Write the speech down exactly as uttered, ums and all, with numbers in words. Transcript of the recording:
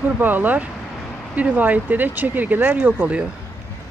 Kurbağalar, bir rivayette de çekirgeler yok oluyor.